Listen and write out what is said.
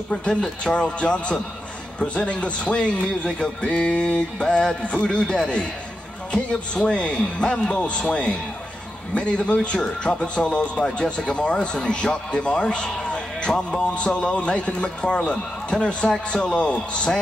Superintendent Charles Johnson, presenting the swing music of Big Bad Voodoo Daddy, King of Swing, Mambo Swing, Minnie the Moocher, trumpet solos by Jessica Morris and Jacques DeMarsh, trombone solo Nathan McFarland, tenor sax solo Sam.